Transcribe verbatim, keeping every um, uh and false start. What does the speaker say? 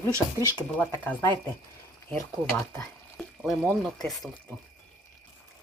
Люблю, щоб трішки була така, знаєте, гіркувата. Лимонну кислоту.